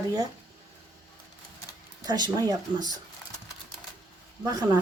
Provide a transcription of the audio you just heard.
Taşma yapmaz. Bakın.